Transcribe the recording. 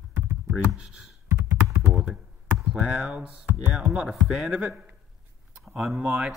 Reached for the clouds. Yeah, I'm not a fan of it. I might.